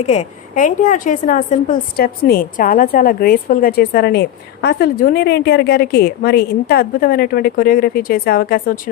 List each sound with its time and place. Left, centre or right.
0.0 s a woman's voice: left